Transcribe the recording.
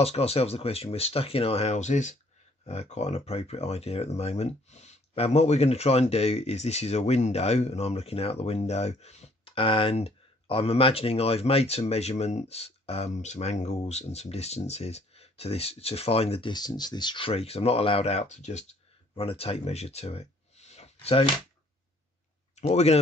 Ask ourselves the question, we're stuck in our houses, quite an appropriate idea at the moment. And what we're going to try and do is, this is a window and I'm looking out the window and I'm imagining I've made some measurements, some angles and some distances to this, to find the distance to this tree, because I'm not allowed out to just run a tape measure to it. So what we're going to